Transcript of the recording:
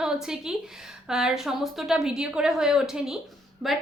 হচ্ছে কি আর সমস্তটা ভিডিও করে হয়ে ওঠেনি, বাট।